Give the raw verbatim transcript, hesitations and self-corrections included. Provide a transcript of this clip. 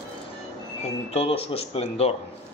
En todo su esplendor.